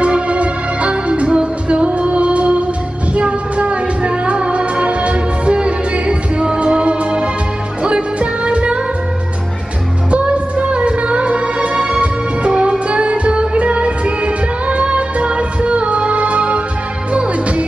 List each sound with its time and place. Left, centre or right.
0.0 s music: right
10.1 s music: right